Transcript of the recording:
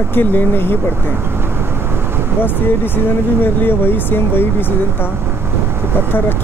रख के लेने ही पड़ते हैं। बस ये डिसीज़न भी मेरे लिए वही सेम वही डिसीज़न था कि पत्थर रख।